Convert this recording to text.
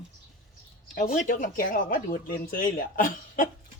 เอามือจกน้ำแข็งออกมาดูดเล่นเซยแหละ